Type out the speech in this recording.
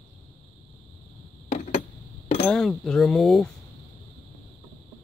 And remove.